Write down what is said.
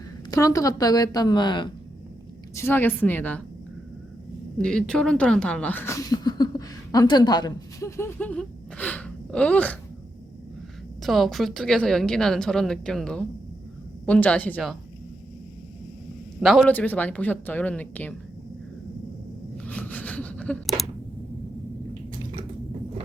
토론토 갔다고 했단 말 취소하겠습니다. 이 토론토랑 달라. 암튼 다름. 저 굴뚝에서 연기 나는 저런 느낌도 뭔지 아시죠? 나 홀로 집에서 많이 보셨죠? 이런 느낌.